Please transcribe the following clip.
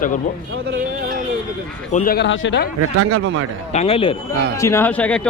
করবো। কোন জায়গার হাঁস এটা? এটা টাঙ্গাইল মামা, এটা টাঙ্গাইলের। হ্যাঁ। চীনা হাঁস এক একটা।